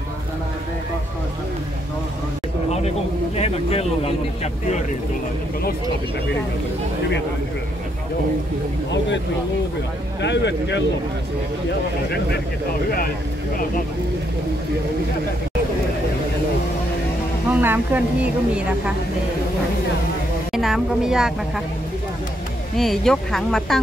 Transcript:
Tämä on niin lehmän kelloja, mikä pyörii tuolla, jotka nostaa sitä viljaa hyvin ylös. Aukeet on luukuja. Täydet kellot. Ja sen merkki, että on hyvä sato. ห้องน้ำเคลื่อนที่ก็มีนะคะนี่น้ำก็ไม่ยากนะคะ นี่ยกถังมาตั้ง